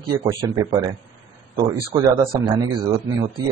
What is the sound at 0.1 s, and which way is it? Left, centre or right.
Speech, centre.